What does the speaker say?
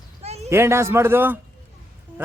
ಏನು ಡ್ಯಾನ್ಸ್ ಮಾಡೋದು?